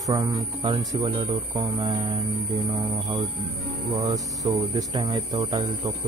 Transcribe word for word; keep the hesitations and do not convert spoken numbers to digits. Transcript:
From currency wala dot com, and you know how it was. So this time I thought I'll talk to